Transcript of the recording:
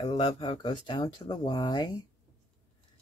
I love how it goes down to the Y.